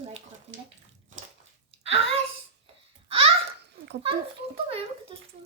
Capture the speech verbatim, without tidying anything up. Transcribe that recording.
날 것 같은데. 아씨. 아! 거품. 손톱 왜 이렇게 됐어?